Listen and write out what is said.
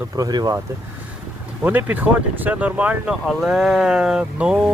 Прогрівати. Вони підходять, все нормально, але ну.